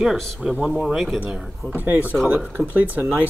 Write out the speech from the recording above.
Cheers. We have one more rank in there. Okay, so that completes a nice